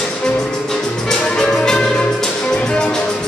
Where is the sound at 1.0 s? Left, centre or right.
Centre.